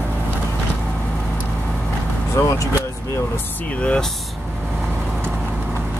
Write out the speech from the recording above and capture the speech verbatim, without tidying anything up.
Because I want you guys to be able to see this.